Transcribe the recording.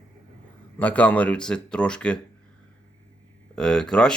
На камеру це трошки краще.